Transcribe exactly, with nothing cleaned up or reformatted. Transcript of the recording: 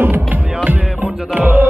और यहाँ पे बहुत ज़्यादा।